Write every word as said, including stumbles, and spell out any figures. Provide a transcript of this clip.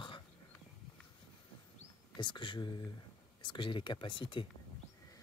Est-ce que je, est-ce que j'ai les capacités?